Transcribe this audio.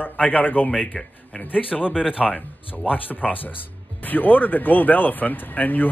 I gotta go make it. And it takes a little bit of time, so watch the process. If you order the gold elephant and you